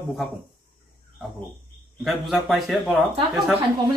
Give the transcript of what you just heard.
Bukha pung. Aphuru. Hingke bujak paise borok tesa.